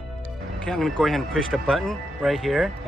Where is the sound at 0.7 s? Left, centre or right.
Centre.